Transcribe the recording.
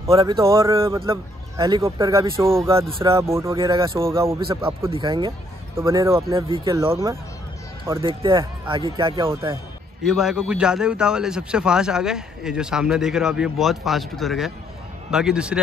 और अभी तो और मतलब हेलीकॉप्टर का भी शो होगा, दूसरा बोट वगैरह का शो होगा, वो भी सब आपको दिखाएंगे। तो बने रहो अपने वीके व्लॉग में और देखते हैं आगे क्या क्या होता है। ये भाई को कुछ ज़्यादा ही उतावल है, सबसे फास्ट आ गए। ये जो सामने देख रहे हो आप, ये बहुत फास्ट उतर गए। बाकी दूसरे।